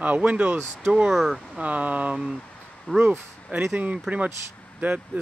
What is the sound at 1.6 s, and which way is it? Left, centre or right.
Speech, right.